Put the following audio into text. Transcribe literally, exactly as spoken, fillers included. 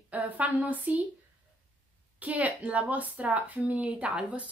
Eh, fanno sì che la vostra femminilità, il vostro